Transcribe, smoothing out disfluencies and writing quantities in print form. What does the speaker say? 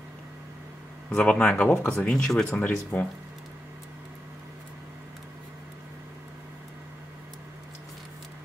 Заводная головка завинчивается на резьбу.